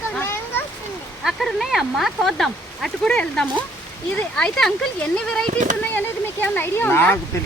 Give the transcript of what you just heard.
అక్కడ ఉన్నాయి అమ్మా, కోద్దాం, అటు కూడా వెళ్దాము. ఇది అయితే అంకుల్ ఎన్ని వెరైటీస్ ఉన్నాయి అనేది మీకు ఏమైనా ఐడియా ఉందా? నాకు.